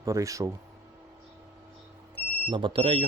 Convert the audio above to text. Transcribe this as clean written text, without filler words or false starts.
Перейшов на батарею.